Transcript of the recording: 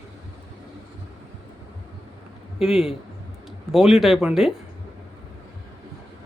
ఇది బౌలీ టైప్ అండి.